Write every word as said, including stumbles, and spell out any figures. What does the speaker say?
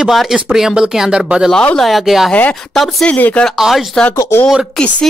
बार इस प्रियम्बल के अंदर बदलाव लाया गया है, तब से लेकर आज तक और किसी।